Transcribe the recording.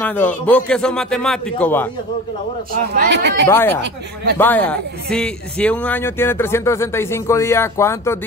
Vos que sos matemático, va. Vaya, vaya. Si un año tiene 365 días, ¿cuántos días?